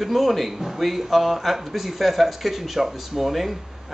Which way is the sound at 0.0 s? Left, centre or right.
Centre.